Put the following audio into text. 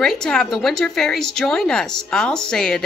Great to have the Winter Fairies join us. I'll say it.